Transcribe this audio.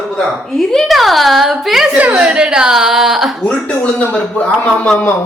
தான். இருடா, பேச விடுடா. உருட்டு உளுந்தம் பருப்பு. ஆமா ஆமா ஆமா.